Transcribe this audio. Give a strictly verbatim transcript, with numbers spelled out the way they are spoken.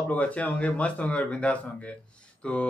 आप लोग अच्छे होंगे, मस्त होंगे और बिंदास होंगे। तो।